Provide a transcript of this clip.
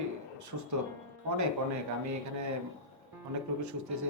সুস্থ অনেক অনেক। আমি এখানে অনেক রোগী সুস্থ হয়েছে।